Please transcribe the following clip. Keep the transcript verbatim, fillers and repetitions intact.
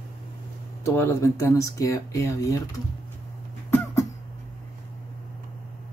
Todas las ventanas que he abierto.